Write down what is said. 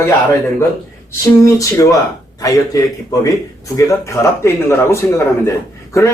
알아야 되는 건 심리치료와 다이어트의 기법이 두 개가 결합되어 있는 거라고 생각을 하면 돼요. 그럴